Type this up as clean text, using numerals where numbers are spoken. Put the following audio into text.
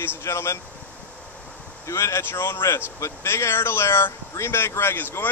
Ladies and gentlemen. Do it at your own risk. But big air to lair. Greenbag Greg is going.